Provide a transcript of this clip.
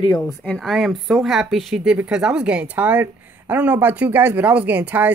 Videos, and I am so happy she did because I was getting tired. I don't know about you guys, but I was getting tired.